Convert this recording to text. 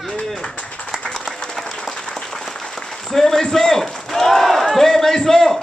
So mei so? So mei so?